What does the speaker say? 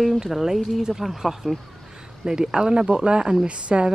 To the ladies of Llangollen, Lady Eleanor Butler and Miss Sarah